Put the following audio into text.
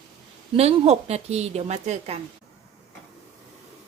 นึ่ง 6 นาที เดี๋ยวมาเจอกัน